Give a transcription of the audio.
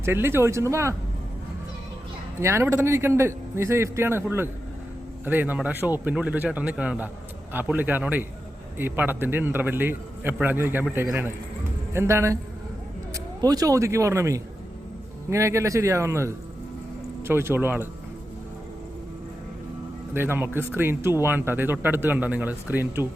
ചെല്ല് ചോദിച്ചിട്ട് വാ. ഞാനിവിടെ തന്നെ ഇരിക്കണ്ട്, നീ സേഫ്റ്റിയാണ് ഫുള്ള്. അതെ, നമ്മുടെ ഷോപ്പിന്റെ ഉള്ളിൽ ചേട്ടൻ നിൽക്കണ ആ പുള്ളിക്കാരനോടേ ഈ പടത്തിന്റെ ഇന്റർവെല്ല് എപ്പോഴാന്ന് ചോദിക്കാൻ വിട്ടേക്കണേണ്. എന്താണ് പോയി ചോദിക്കും പൗർണമി, ഇങ്ങനെയൊക്കെയല്ലേ ശരിയാവുന്നത്? ചോദിച്ചോളൂ ആള്. അതെ, നമുക്ക് സ്ക്രീൻ 2 ആണ് കേട്ടോ. അതേ തൊട്ടടുത്ത് കണ്ടോ നിങ്ങൾ സ്ക്രീൻ 2.